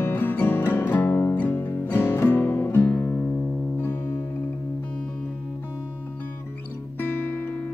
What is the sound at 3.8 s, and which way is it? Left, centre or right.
Music, left.